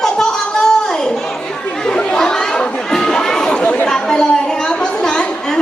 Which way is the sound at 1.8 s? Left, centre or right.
Centre.